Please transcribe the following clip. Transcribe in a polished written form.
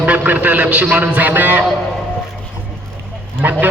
करतोय लक्ष्मण जाधव. मध्य.